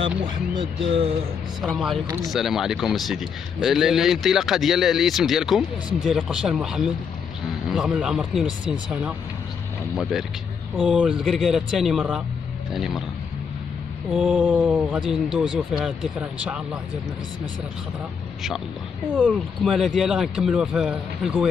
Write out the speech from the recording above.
محمد. السلام عليكم. السلام عليكم سيدي. الانطلاقة ديال الاسم ديالكم؟ الاسم ديالي قرشان محمد، رغم العمر 62 سنة. اللهم بارك. والقرقره ثاني مرة. ثاني مرة. وغادي ندوزو فيها الذكرى ان شاء الله ديال مسيره الخضراء ان شاء الله. والكماله ديالها غنكملوها في القويره.